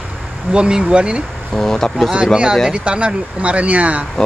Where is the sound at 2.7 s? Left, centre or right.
Right.